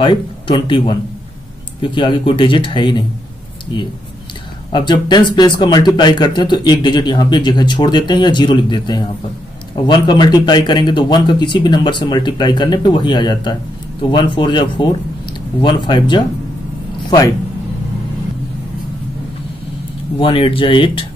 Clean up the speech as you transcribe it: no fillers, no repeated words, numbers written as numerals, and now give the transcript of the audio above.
521, क्योंकि आगे कोई डिजिट है ही नहीं ये। अब जब टेंस प्लेस का मल्टीप्लाई करते हैं तो एक डिजिट यहाँ पे एक जगह छोड़ देते हैं या जीरो लिख देते हैं यहाँ पर। और 1 का मल्टीप्लाई करेंगे तो 1 का किसी भी नंबर से मल्टीप्लाई करने पे वही आ जाता है। तो 1 4 जा 4, 1 5 जा 5, 1 8 जा 8।